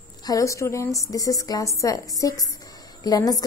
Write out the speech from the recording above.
Hello students, this is class 6 Learners.